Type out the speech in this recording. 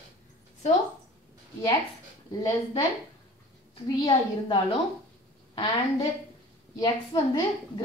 So x less than 3 இருந்தாலும் and x வந்து